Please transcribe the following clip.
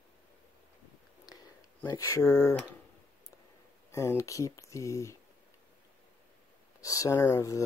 Make sure and keep the center of